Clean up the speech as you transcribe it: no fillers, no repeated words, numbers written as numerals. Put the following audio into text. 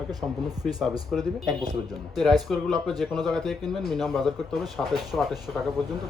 সম্পূর্ণ free service করে দিবে 1 বছরের জন্য। এই রাইস কুকারগুলো আপনি যে কোনো জায়গা থেকে কিনবেন, মিনিমাম বাজার করতে হবে 2700-2800 টাকা পর্যন্ত।